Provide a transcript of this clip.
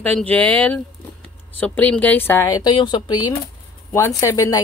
Gel Supreme guys ha. Ito yung Supreme 1799.